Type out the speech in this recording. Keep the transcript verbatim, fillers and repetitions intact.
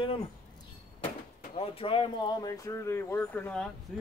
I'll try them all, make sure they work or not. See.